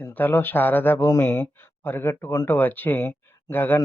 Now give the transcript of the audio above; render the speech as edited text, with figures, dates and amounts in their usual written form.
ఇంతలో శారద భూమి పరుగెట్టుకుంటూ వచ్చి గగన్.